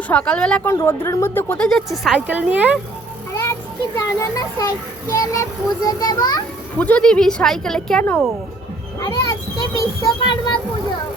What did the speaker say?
সকালবেলা এখন রোদ্রের মধ্যে কোথায় যাচ্ছিস সাইকেল নিয়ে? আরে আজকে জানো না সাইকেলে পুজো দেব। পুজো দিবি সাইকেলে কেন? আরে আজকে বিশ্বকর্মা পুজো।